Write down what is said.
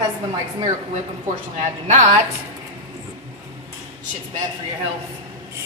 Husband likes Miracle Whip. Unfortunately, I do not. Shit's bad for your health.